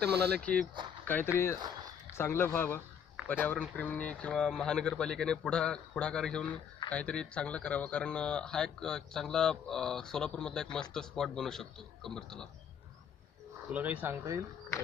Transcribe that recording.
ते म्हणाले की काहीतरी चांगलं व्हावं, पर्यावरणप्रेमींनी किंवा महानगरपालिकेने पुढाकार घेऊन काहीतरी चांगलं करावं, कारण हा एक चांगला सोलापूरमधला एक मस्त स्पॉट बनू शकतो कंबर तलाव. तुला काही सांगता येईल?